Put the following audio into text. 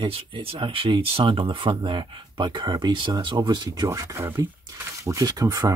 It's actually signed on the front there by Kirby, so that's obviously Josh Kirby. We'll just confirm.